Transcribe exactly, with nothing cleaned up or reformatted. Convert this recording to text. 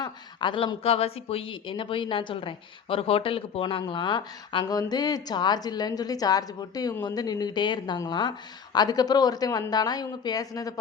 அதில் முக்கால்வாசி பொய். என்ன பொய் நான் சொல்கிறேன். ஒரு ஹோட்டலுக்கு போனாங்களாம். அங்கே வந்து சார்ஜ் இல்லைன்னு சொல்லி சார்ஜ் போட்டு இவங்க வந்து நின்றுக்கிட்டே இருந்தாங்களாம். அதுக்கப்புறம் ஒருத்தன் வந்தானாம். இவங்க பேசுனதை.